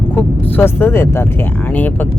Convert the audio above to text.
खूप स्वस्त देतात हे आणि हे फक्त.